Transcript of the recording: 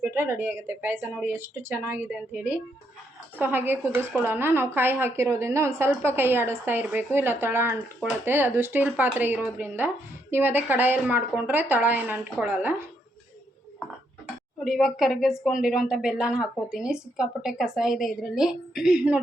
ಬಿಟ್ಟರೆ ರೆಡಿ ಆಗುತ್ತೆ ಪಾಯಸ. ನೋಡಿ ಎಷ್ಟು ಚೆನ್ನಾಗಿದೆ ಅಂತ ಹೇಳಿ. ಸೊ ಹಾಗೆ ಕುದಿಸ್ಕೊಳ್ಳೋಣ. ನಾವು ಕಾಯಿ ಹಾಕಿರೋದ್ರಿಂದ ಒಂದು ಸ್ವಲ್ಪ ಕೈ ಆಡಿಸ್ತಾ ಇರಬೇಕು, ಇಲ್ಲ ತಳ ಅಂಟ್ಕೊಳ್ಳುತ್ತೆ. ಅದು ಸ್ಟೀಲ್ ಪಾತ್ರೆ ಇರೋದ್ರಿಂದ. ನೀವು ಅದೇ ಕಡಾಯಲ್ಲಿ ಮಾಡಿಕೊಂಡ್ರೆ ತಳ ಏನು ಅಂಟ್ಕೊಳ್ಳಲ್ಲ. ನೋಡಿ, ಇವಾಗ ಕರಗಿಸ್ಕೊಂಡಿರುವಂಥ ಬೆಲ್ಲನ ಹಾಕೋತೀನಿ. ಸಿಕ್ಕಾಪಟ್ಟೆ ಕಸ ಇದೆ ಇದರಲ್ಲಿ ನೋಡಿ.